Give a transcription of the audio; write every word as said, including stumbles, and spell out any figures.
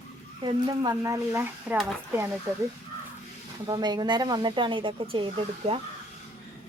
എന്നും വന്നാലുള്ള ഒരവസ്ഥയാണ് കേട്ടത്. അപ്പം വൈകുന്നേരം വന്നിട്ടാണ് ഇതൊക്കെ ചെയ്തെടുക്കുക.